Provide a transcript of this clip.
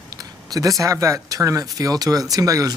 Did this have that tournament feel to it? It seemed like it was